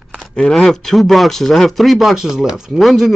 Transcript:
And I have two boxes. I have three boxes left. One's in